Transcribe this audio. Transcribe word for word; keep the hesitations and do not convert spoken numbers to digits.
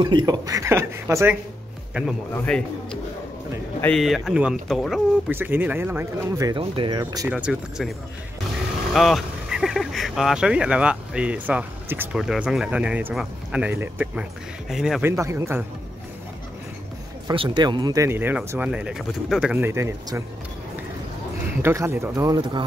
Ni ho ma se kan ma mo long hei ai anuam to ro pui se khi ni lai la mai kan om ve don der bok si la chu tak chu ni ờ à sao vậy là vậy so chicks border jang le dan yang ni chu ma anai le tek ma hei ni avin ba khi kan kal function te om te ni le lo chuan le le ka bu du deuh te kan nei te ni chuan kal kha le to don lo to ka.